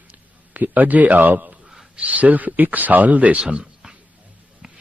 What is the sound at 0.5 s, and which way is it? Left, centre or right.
Speech, right.